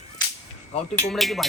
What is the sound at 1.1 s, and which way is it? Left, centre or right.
Speech, centre.